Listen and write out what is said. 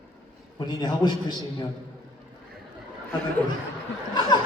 본인이 하고 싶으시면 하는 걸로.